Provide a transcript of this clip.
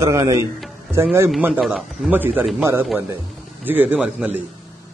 ഇറങ്ങാനായി? ചങ്ങായി ഉമ്മ ഉണ്ടാവിടാ, ഉമ്മ ചീത്തറി, ഉമ്മ ആരാതെ പോയന്റെ ഇജ്ജ് കരുതി മറിക്കുന്നല്ലേ.